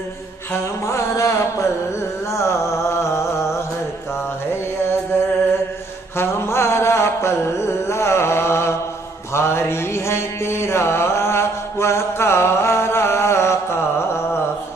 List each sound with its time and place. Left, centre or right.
0.5 s music: left
6.1 s music: left
9.3 s mantra: left